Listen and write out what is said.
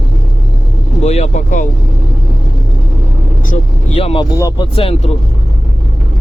Бо я пахав, щоб яма була по центру.